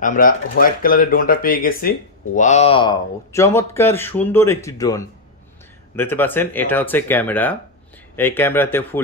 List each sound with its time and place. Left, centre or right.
0.0 s speech: left; by 9.1 s centre